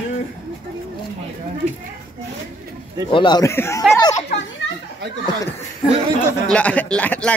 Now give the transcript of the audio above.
Hola. Ay, compadre. Muy rico. La.